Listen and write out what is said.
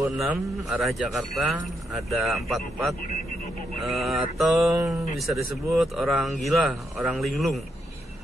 6 arah Jakarta ada 44 atau bisa disebut orang gila, orang linglung.